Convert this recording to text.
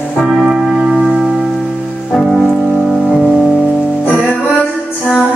There was a time.